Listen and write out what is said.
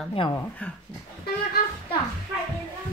Ja.